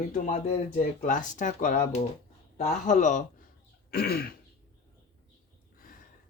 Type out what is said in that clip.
তোমাদের যে ক্লাসটা করাবো তা হলো।